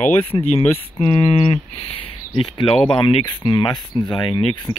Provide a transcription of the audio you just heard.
Draußen, die müssten, ich glaube, am nächsten Masten sein, nächsten